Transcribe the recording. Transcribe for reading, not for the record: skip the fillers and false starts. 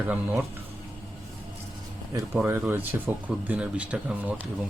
টাকার নোট। এরপরে রয়েছে ফখরুদ্দিনের 20 টাকার নোট এবং